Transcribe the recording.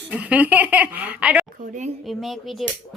I don't Coding. We make video.